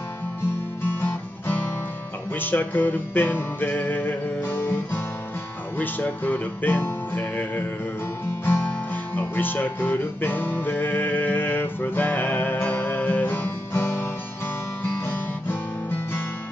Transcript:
I wish I could have been there. I wish I could have been there. I wish I could have been there for that.